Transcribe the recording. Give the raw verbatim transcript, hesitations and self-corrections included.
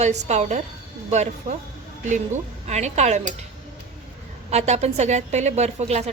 Pulse powder, बर्फ, लिंबू आणि काळं मीठ. आता आपण सगळ्यात पहिले बर्फ ग्लासात.